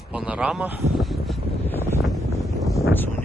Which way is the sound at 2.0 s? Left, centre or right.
Centre.